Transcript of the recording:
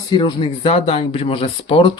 Różnych zadań, być może sportu.